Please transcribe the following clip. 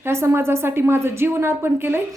ह्या समाजासाठी माझं जीवन अर्पण केलंय.